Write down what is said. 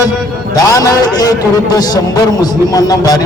दान है, एक वृद्ध 100 मुस्लिमांना भारी.